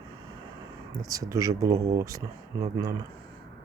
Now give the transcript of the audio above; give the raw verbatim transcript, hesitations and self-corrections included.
Це дуже було голосно над нами.